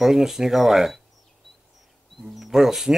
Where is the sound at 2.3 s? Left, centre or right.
Centre.